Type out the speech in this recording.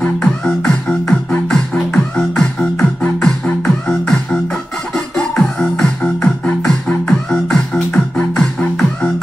(no speech)